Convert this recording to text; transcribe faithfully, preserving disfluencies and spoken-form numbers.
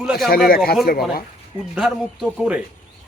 শালিরা খাচ্ছিল বাবা। উদ্ধার মুক্ত করে।